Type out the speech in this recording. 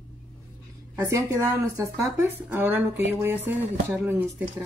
Así han quedado nuestras papas. Ahora lo que yo voy a hacer es echarlo en este trapo.